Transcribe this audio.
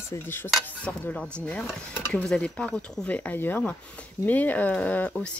C'est des choses qui sortent de l'ordinaire, que vous n'allez pas retrouver ailleurs. Mais aussi.